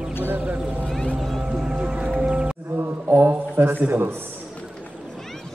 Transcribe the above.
Festival of Festivals.